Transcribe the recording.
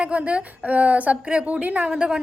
எனக்கு வந்து சப்ஸ்கிரைப் கூடி நான் வந்து 1